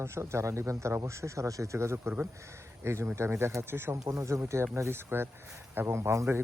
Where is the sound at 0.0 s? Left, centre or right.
Right.